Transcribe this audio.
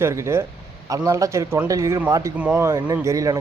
இருக்குது. அதனால தான் சரி தொண்டையில் மாட்டிக்குமோ என்னன்னு தெரியல எனக்கு.